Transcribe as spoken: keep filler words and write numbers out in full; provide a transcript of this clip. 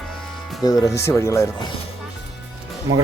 ഇത് രഹസ്യ വഴികളായിരുന്നു.